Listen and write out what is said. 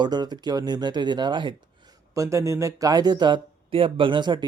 Order किंवा निर्णय ते देणार आहेत. पण त्या निर्णय काय देतात ते बघण्यासाठी.